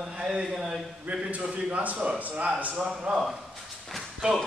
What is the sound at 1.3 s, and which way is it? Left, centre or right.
A man's voice, right.